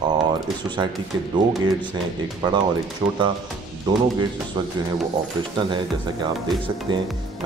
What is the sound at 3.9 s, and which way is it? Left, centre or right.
Speech, centre.